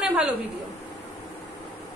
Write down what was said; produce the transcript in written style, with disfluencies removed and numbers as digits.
ভালো ভিডিও।